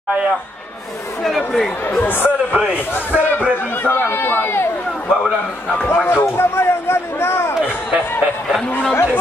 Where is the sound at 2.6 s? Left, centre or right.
Right.